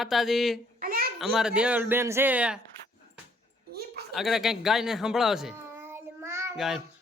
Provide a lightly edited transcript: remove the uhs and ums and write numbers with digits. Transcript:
માતાજી. અમારે દેવલબેન છે, આગળ કંઈક ગાયને સંભળાવશે. ગાય.